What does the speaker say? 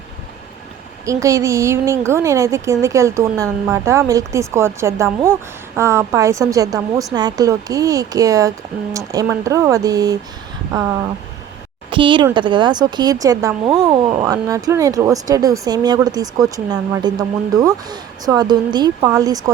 ఇంకా ఇది ఈవినింగ్ నేనైతే కిందకి వెళ్తూ ఉన్నాను అనమాట. మిల్క్ తీసుకువచ్చేద్దాము, పాయసం చేద్దాము స్నాక్లోకి, ఏమంటారు అది, ఖీర్ ఉంటుంది కదా, సో ఖీర్ చేద్దాము అన్నట్లు నేను రోస్టెడ్ సేమియా కూడా తీసుకొచ్చున్నాను అనమాట ఇంతకుముందు. సో అది ఉంది, పాలు.